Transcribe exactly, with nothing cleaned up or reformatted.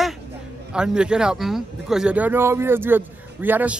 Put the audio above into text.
And make it happen, because you don't know how we just do it. We had a